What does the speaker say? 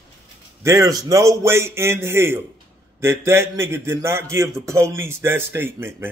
There's no way in hell that that nigga did not give the police that statement, man.